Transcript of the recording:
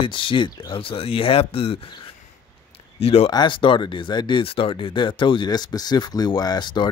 Shit. You have to, you know, I started this. I did start this. I told you that's specifically why I started.